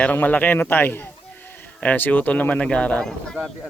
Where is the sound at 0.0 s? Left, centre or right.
Left.